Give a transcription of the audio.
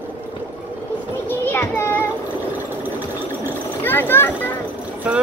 İşte geliyoruz. Dön dön dön.